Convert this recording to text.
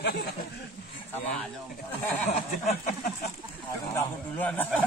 Sama aja, Om. Aku takut duluan.